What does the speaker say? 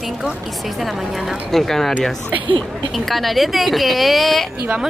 5 y 6 de la mañana. En Canarias. ¿En Canarias de qué? Y vamos.